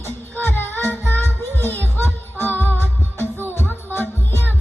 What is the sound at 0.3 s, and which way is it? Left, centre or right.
Music, left.